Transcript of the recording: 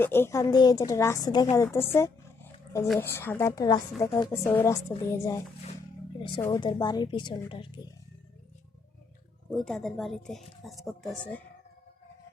এখান দিয়ে যেটা রাস্তা দেখা যাইতেছে, এই যে সাদা একটা রাস্তা দেখা যাইতেছে, ওই রাস্তা দিয়ে যায়। এটা হচ্ছে ওদের বাড়ির পিছনটা আর কি। ওই তাদের বাড়িতে কাজ করতেছে।